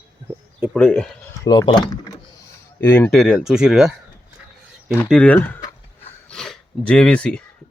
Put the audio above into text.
ఇప్పుడు లోపల ఇది ఇంటీరియల్ చూసిరుగా, ఇంటీరియల్ జేవీసీ.